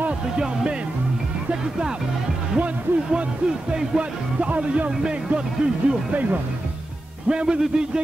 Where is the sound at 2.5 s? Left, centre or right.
Right.